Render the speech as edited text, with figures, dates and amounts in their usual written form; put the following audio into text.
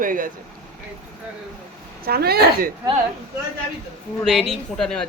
হয়ে গেছে, চান হয়ে গেছে, হ্যাঁ, পুরো রেডি ফোঁটা নেওয়ার।